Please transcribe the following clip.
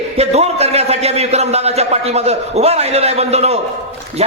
हे दूर करण्यासाठी आम्ही विक्रमदादाच्या पाठीमागं उभा राहिलेलो आहे बंधूनो.